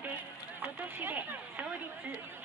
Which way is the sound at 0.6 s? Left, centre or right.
Right.